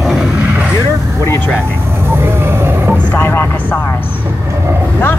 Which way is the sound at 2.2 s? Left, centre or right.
Right.